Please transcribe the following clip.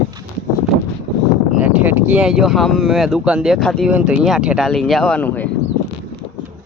ને ઠેઠ ક્યાંય જો સામે દુકાન દેખાતી હોય ને તો અહીંયા ઠેઠ હાલીને જવાનું છે.